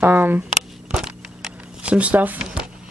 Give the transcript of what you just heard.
Some stuff.